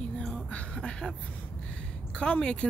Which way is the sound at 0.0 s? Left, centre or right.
Centre.